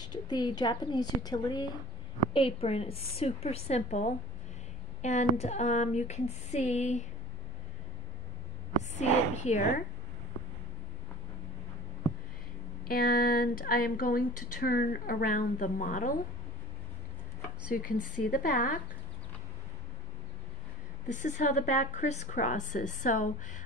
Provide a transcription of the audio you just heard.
The Japanese utility apron is super simple, and you can see it here. And I am going to turn around the model so you can see the back. This is how the back crisscrosses. So